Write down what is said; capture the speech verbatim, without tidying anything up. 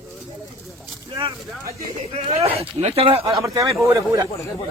അമർത്തിയാ പോകൂല പോകൂല.